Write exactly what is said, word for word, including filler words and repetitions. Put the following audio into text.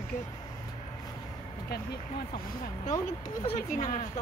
Good เหมือนกันที่เมื่อวันสองวันที่ผ่านมา 여기 부서지나갔어.